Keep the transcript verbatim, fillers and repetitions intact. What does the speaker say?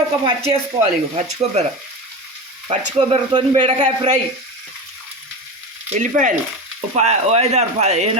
ఒక పచ్చి వేసుకోవాలి. ఇగో పచ్చి కొబ్బరి, పచ్చి కొబ్బరితో బెండకాయ ఫ్రై. ఎల్లిపాయలు ఓ ప- ఓ ఐదారు ప.